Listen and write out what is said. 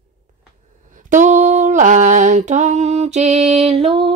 Tu làng trong chi lu.